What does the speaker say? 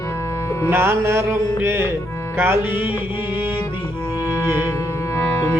নানা রঙে কালি দিয়ে। তুমি।